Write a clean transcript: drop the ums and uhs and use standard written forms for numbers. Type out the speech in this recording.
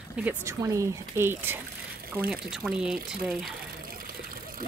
I think it's 28, going up to 28 today.